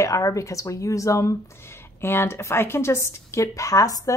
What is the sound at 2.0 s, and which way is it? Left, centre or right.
A woman's voice, left.